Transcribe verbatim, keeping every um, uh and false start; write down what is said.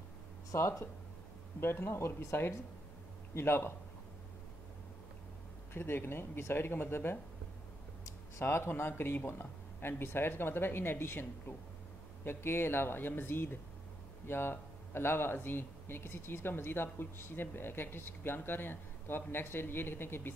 साथ बैठना और बिसाइड्स अलावा। फिर देख लें, बिसाइड का मतलब है साथ होना, करीब होना, एंड बिसाइड्स का मतलब है in addition to या के अलावा या मज़ीद या अलावा अज़ीं, यानी किसी चीज़ का मज़ीद आप कुछ चीज़ें, करेक्टरिस्टिक बयान कर रहे हैं तो आप नेक्स्ट ये लिखते हैं कि।